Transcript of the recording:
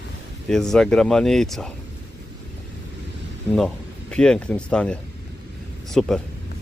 Jest zagramanica. No, w pięknym stanie. Super.